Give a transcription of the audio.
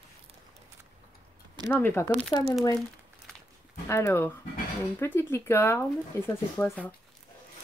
Non, mais pas comme ça, Nolwenn. Alors, une petite licorne. Et ça, c'est quoi, ça?